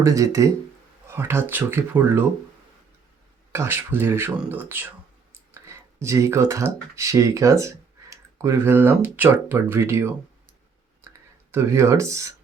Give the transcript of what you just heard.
যেতে হঠাৎ চোখে পড়ল কাশফুলের সৌন্দর্য। যেই কথা সেই কাজ, করে ফেললাম চটপট ভিডিও। তো ভিউয়ার্স।